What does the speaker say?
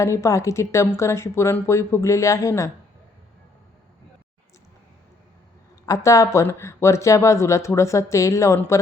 आणि पहा किती टमकन अशी पुरणपोळी फुगलेली आहे ना. आता आपण वरच्या बाजूला थोडंसं तेल लावून परत.